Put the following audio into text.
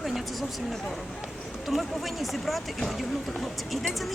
Це зовсім недорого. То ми повинні зібрати і одягнути хлопців. І йдеться не